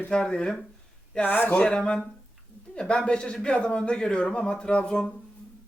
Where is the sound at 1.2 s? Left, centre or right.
Left.